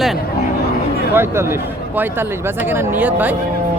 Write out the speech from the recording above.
45। 45। বেচা কেনার নিয়ত ভাই?